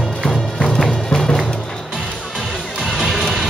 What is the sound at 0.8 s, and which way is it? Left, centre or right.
Music, centre.